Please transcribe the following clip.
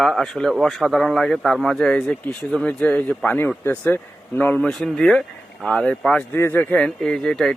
আসলে অসাধারণ লাগে। তার মাঝে এই যে কৃষি জমির যে এই যে পানি উঠতেছে নল মেশিন দিয়ে, আর এই পাশ দিয়ে দেখেন এই যে এটা।